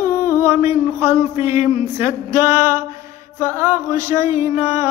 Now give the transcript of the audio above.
ومن خلفهم سدا فأغشيناهم.